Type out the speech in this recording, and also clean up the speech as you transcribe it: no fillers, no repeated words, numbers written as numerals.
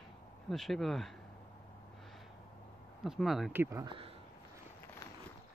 The shape of that. That's mad, I can keep that.